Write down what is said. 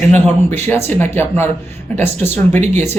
Adrenal hormone বেশি আছে নাকি আপনার টেস্টোস্টেরন বেড়ে গিয়েছে।